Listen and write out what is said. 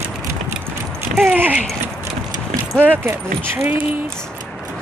Hey, look at the trees.